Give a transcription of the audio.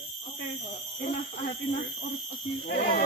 Okay, enough. I have enough of you.